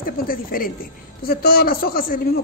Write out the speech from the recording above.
Este punto es diferente. Entonces todas las hojas es el mismo.